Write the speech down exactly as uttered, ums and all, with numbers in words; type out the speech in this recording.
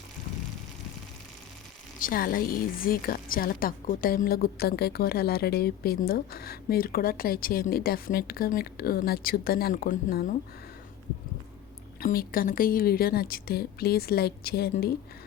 చాలా ఈజీగా చాలా తక్కువ టైంలో గుత్తొంకాయ కూర ఎలా రెడీ అయిపోయిందో మీరు కూడా ట్రై చేయండి. డెఫినెట్గా మీకు నచ్చుద్దని అనుకుంటున్నాను. మీకు కనుక ఈ వీడియో నచ్చితే ప్లీజ్ లైక్ చేయండి.